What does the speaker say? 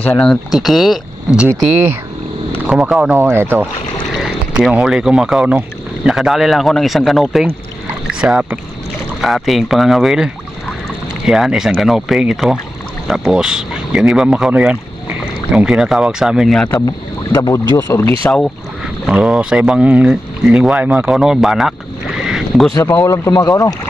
Isa ng tiki, GT, kumakaw no, ito. Ito yung huli kumakaw no. Nakadali lang ako ng isang kanuping sa ating pangangawil. Yan, isang kanuping ito. Tapos, yung iba mga kauno yan, yung tinatawag sa amin nga tabudyos or gisaw. O, sa ibang lingwahe mga kauno, banak. Gusto na pang ulam ito mga kauno.